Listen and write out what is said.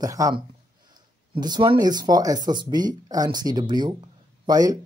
The ham. This one is for SSB and CW, while